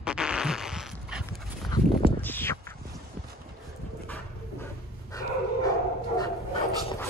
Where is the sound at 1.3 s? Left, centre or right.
Centre.